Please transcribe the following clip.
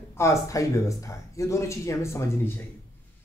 अस्थायी व्यवस्था है। ये दोनों चीजें हमें समझनी चाहिए।